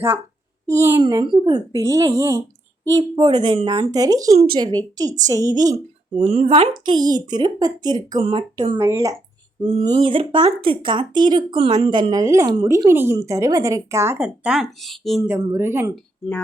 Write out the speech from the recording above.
என் அன்பு பிள்ளையே, இப்பொழுது நான் தருகின்ற வெற்றி செய்தி உன் வாழ்க்கையை திருப்பத்திற்கு மட்டுமல்ல, நீ எதிர்பார்த்து காத்திருக்கும் அந்த நல்ல முடிவினையும் தருவதற்காகத்தான் இந்த முருகன்.